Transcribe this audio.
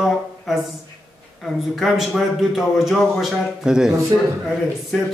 از امزو کمش باید دو تا اجاق باشد. آره، سه.